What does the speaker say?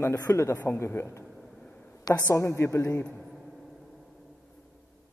Eine Fülle davon gehört. Das sollen wir beleben.